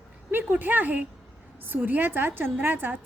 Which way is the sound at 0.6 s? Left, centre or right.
Right.